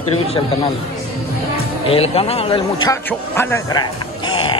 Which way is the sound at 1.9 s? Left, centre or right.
Centre.